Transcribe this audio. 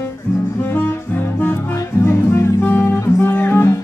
(no speech)